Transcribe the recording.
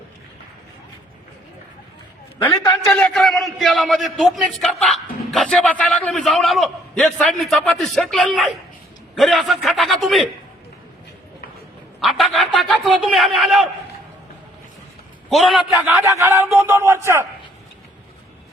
दलितांचे लेकर आहे म्हणून तेलामध्ये तूप मिक्स करता. घसे बसायला लागले. मी जाऊन आलो, एक साईडनी चपाती शेकलेली नाही. घरी असंच खाता का तुम्ही? आता काढता कचरा तुम्ही आम्ही आल्यावर? कोरोनातल्या गाद्या काढायला 2-2 वर्ष.